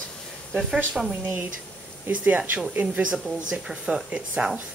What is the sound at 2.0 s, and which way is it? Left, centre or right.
Speech, right.